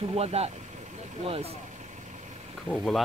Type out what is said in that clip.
What that was. Cool. Well,